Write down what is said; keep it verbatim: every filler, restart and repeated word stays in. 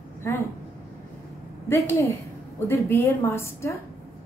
হ্যাঁ, দেখলে ওদের বিয়ের মাসটা।